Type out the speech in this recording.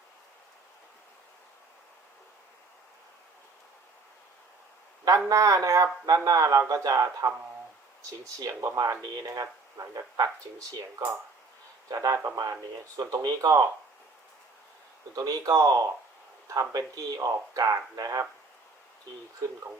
ด้านหน้านะครับ ด้านหน้าเราก็จะทำเฉียงๆประมาณนี้นะครับ หลังจากตัดเฉียงๆก็ จะได้ประมาณนี้ ส่วนตรงนี้ก็ ทำเป็นที่ออกกาดนะครับ ที่ขึ้นของ